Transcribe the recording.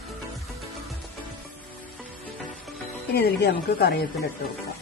ഇനി ഇതിലേക്ക് നമുക്ക് കറിവേപ്പില ഇട്ട് കൊടുക്കാം.